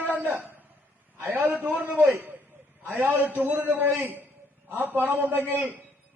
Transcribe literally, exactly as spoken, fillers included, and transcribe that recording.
ഉണ്ട്. അയാൾ ടൂറിന് പോയി, അയാൾ ടൂറിന് പോയി. ആ പണമുണ്ടെങ്കിൽ.